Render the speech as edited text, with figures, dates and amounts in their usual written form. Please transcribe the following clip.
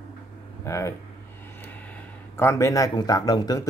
Đấy. Còn bên này cũng tác động tương tự.